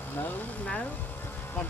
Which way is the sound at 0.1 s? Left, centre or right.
Left.